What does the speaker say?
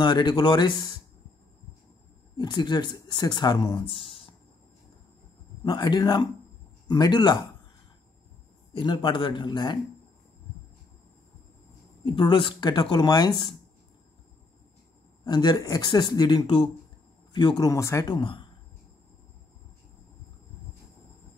Reticularis, it secretes sex hormones. Now adrenal medulla, inner part of the adrenal gland, it produces catecholamines and their excess leading to pheochromocytoma.